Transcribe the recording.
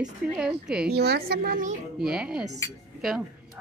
Still okay. You want some, Mommy? Yes. Go.